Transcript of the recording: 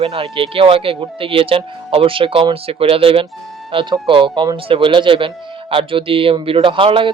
আর কে কে ওয়াকে ঘুরতে গিয়েছেন অবশ্যই কমেন্টসে করে দেবেন, কমেন্টসে বলে যাবেন। আর যদি ভিডিওটা ভালো লাগে।